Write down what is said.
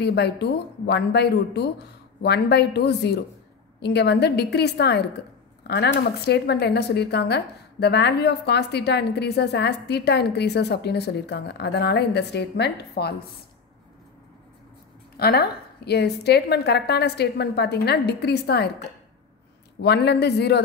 3 by 2, 1 by root 2, 1 by 2, 0. இங்கே வந்து degrees தான் இருக்குது. ஆனால் நமக்கு ஸ்டேட்மெண்ட்டில் என்ன சொல்லியிருக்காங்க? The value of cos theta increases as theta increases அப்படின்னு சொல்லியிருக்காங்க. அதனால் இந்த ஸ்டேட்மெண்ட் ஃபால்ஸ். ஆனால் ஸ்டேட்மெண்ட் கரெக்டான ஸ்டேட்மெண்ட் பார்த்தீங்கன்னா டிக்ரீஸ் தான் இருக்குது. ஒன்லேருந்து ஜீரோ.